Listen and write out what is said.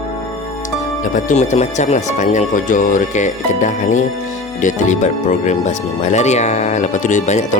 Lepas tu macam-macam lah sepanjang Kojo dekat Kedah ni, dia terlibat program basmi malaria. Lepas tu dia banyak.